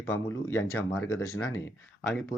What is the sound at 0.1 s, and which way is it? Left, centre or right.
Speech, centre.